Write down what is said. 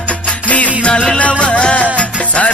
நீர் நல்லவர்.